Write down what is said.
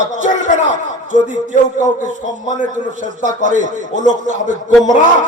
চলবে না। যদি কেউ কাউকে সম্মানের জন্য সেজদা করে, ও লোকটা হবে গোমরা।